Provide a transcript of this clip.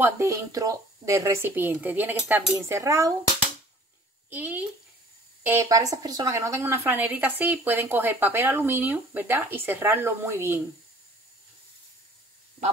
Dentro del recipiente. Tiene que estar bien cerrado. Y para esas personas que no tengan una flanerita así, pueden coger papel aluminio, ¿verdad? Y cerrarlo muy bien.